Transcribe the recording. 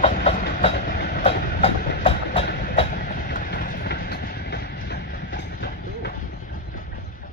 (no speech)